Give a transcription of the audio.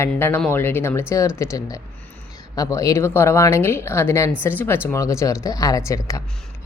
രണ്ടെണ്ണം ഓൾറെഡി നമ്മൾ ചേർത്തിട്ടുണ്ട്. അപ്പോൾ എരിവ് കുറവാണെങ്കിൽ അതിനനുസരിച്ച് പച്ചമുളക് ചേർത്ത് അരച്ചെടുക്കാം.